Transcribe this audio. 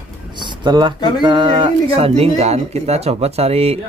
Setelah kita sandingkan, kita coba cari.